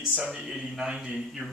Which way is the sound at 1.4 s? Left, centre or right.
Centre.